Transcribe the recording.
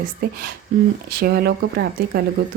చేస్తే శివలోక ప్రాప్తి కలుగుతుంది.